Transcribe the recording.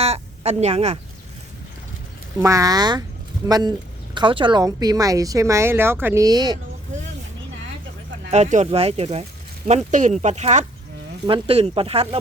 อันยังอ่ะ หมามันเขาฉลองปีใหม่ใช่ไหม แล้วคราวนี้ โลครึ่งอันนี้นะจดไว้ก่อนนะ เออจดไว้จดไว้ มันตื่นประทัด มันตื่นประทัดแล้ว